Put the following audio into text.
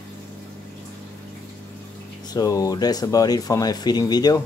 So that's about it for my feeding video.